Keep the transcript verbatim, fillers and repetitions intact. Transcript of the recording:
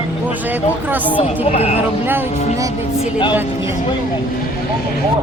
Боже, яку красу тільки виробляють в небі ці літаки.